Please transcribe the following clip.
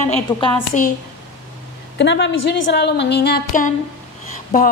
Edukasi. Kenapa Miss Yuni selalu mengingatkan bahwa